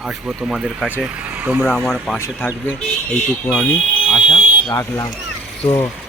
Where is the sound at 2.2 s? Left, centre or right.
Left.